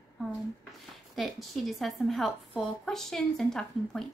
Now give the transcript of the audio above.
That she just has some helpful questions and talking points.